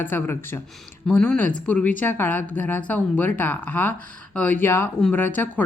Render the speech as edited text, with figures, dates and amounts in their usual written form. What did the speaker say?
वृक्ष. म्हणूनच पूर्वीच्या काळात घराचा उंबरठा हा या उंबराच्या.